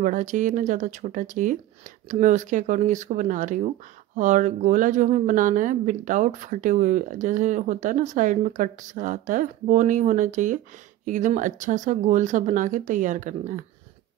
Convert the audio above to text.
बड़ा चाहिए ना ज़्यादा छोटा चाहिए, तो मैं उसके अकॉर्डिंग इसको बना रही हूँ। और गोला जो हमें बनाना है विदाउट फटे हुए, जैसे होता है ना साइड में कट सा आता है, वो नहीं होना चाहिए, एकदम अच्छा सा गोल सा बना के तैयार करना है।